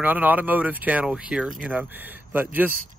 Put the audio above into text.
We're not an automotive channel here, you know, but just